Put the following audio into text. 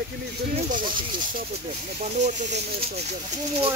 Kemi izolu pak ashtu, s'ka problem. Me banorët edhe me sa zjarr.